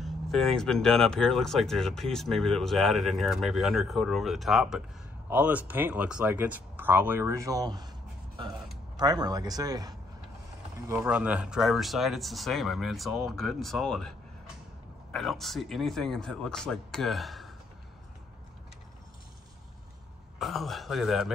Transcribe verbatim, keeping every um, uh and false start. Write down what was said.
If anything's been done up here, it looks like there's a piece maybe that was added in here and maybe undercoated over the top, but all this paint looks like it's probably original uh, primer, like I say. You go over on the driver's side, it's the same. I mean, it's all good and solid. I don't see anything that looks like, uh, oh, look at that.